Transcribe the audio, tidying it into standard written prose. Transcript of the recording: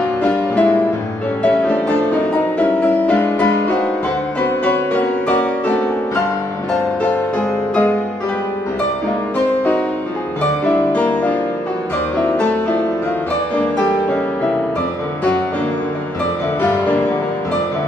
(no speech)